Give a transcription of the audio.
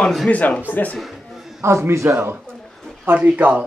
On zmizel, kde jsi? A zmizel. A říkal,